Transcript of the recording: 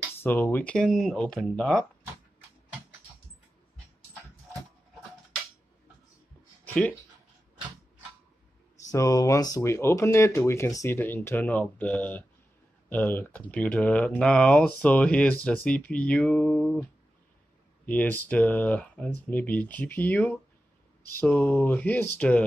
So we can open it up. Okay. So once we open it, we can see the internal of the computer now. So here's the CPU, here's the maybe GPU. So here's the